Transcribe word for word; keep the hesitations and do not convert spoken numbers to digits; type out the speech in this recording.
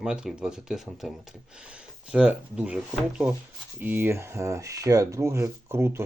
Метрів двадцять сантиметрів. Це дуже круто. І е, ще друге круто,